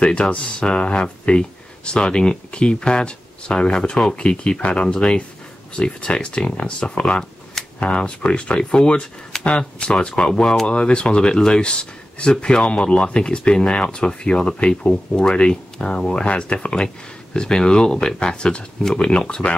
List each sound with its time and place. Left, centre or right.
0.0 s speech: left